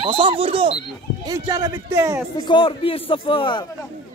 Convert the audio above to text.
Hasan vurdu. İlk yarı bitti. Skor 1-0.